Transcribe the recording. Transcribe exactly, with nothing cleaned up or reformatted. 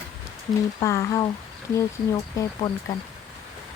มีปลาเฮาเยอะขี้ยกได้ปนกัน.